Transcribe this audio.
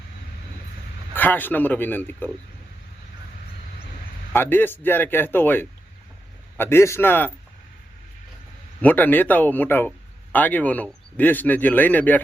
ખાસ નમ્ર વિનંતી કરું છું. આ દેશ જ્યારે કહેતો હોય, આ દેશના મોટા નેતાઓ, મોટા આગેવાનો દેશને જે લઈને બેઠા.